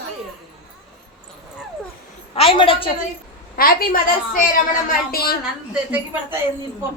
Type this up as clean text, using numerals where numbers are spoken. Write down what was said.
Hi ಮಾಡಚ್ಚು. Happy Mother's Day, Ramanamma aunty. ತೆಗಿಬೇಡ್ತಾ.